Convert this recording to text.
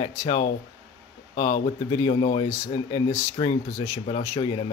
Tell with the video noise and this screen position, but I'll show you in a minute.